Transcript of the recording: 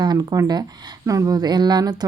ಅಂದ್ಕೊಂಡೆ. ನೋಡ್ಬೋದು ಎಲ್ಲನೂ.